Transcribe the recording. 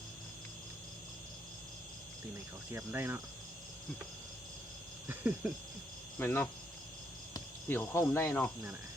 ตี้ไหนเขาเสียบได้เนาะ แม่นเนาะ ตี้เขาเข้าบ่ได้เนาะ นั่นน่ะ